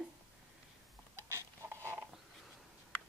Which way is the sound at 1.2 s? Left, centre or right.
Right.